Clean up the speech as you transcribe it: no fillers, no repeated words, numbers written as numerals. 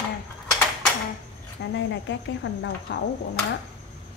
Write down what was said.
Nè, đây là các cái phần đầu khẩu của nó.